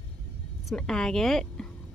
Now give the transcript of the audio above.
Some agate.